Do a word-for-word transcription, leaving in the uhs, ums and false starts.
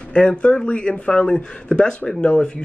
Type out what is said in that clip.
And thirdly and finally, the best way to know if you